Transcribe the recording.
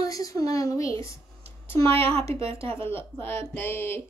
This is from Nana Louise. To Maya, happy birthday, have a lovely day.